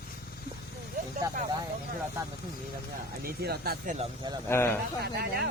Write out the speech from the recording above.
ตัดมาได้อันนี้ที่เราตัดมาถึงนี้แล้วเนี่ยอันนี้ที่เราตัดเสร็จแล้วไม่ใช่เหรอ เออ ตัดได้แล้ว